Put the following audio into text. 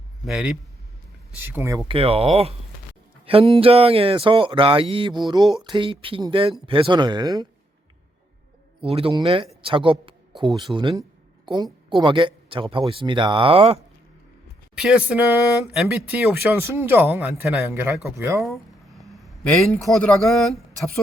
매립 시공해 볼게요. 현장에서 라이브로 테이핑된 배선을 우리 동네 작업 고수는 꼼꼼하게 작업하고 있습니다. PS는 NBT 옵션 순정 안테나 연결할 거고요. 메인 quad lock은 잡소.